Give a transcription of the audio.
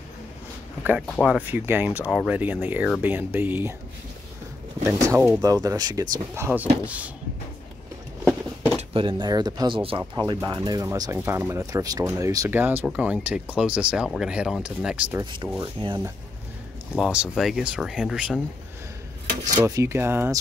I've got quite a few games already in the Airbnb. I've been told, though, that I should get some puzzles to put in there. The puzzles I'll probably buy new unless I can find them at a thrift store new. So, guys, we're going to close this out. We're going to head on to the next thrift store in Las Vegas or Henderson. So if you guys